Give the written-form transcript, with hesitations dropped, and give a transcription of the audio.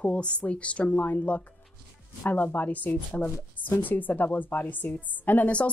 Cool, sleek, streamlined look. I love bodysuits. I love swimsuits that double as bodysuits. And then there's also